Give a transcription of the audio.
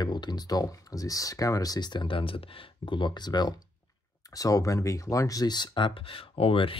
Able to install this camera system and that Good Lock as well. So when we launch this app over